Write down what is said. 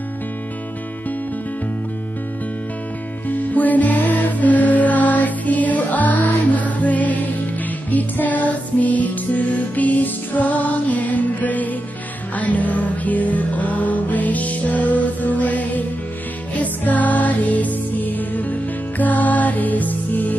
Whenever I feel I'm afraid, He tells me to be strong and brave. I know He'll always show the way. Yes, God is here, God is here.